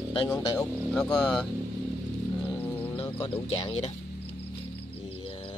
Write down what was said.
Tới ngón tay út nó có đủ trạng vậy đó. Thì.